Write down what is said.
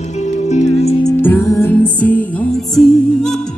但是我知。